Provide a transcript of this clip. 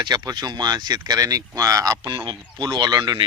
फरशून शेतकऱ्यांनी आपण पूल ओलांडून.